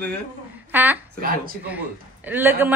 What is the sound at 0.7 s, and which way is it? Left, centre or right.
Speech, centre.